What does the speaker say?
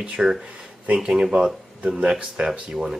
Future, thinking about the next steps you want to.